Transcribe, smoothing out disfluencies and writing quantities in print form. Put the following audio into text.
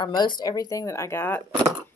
Most everything that I got.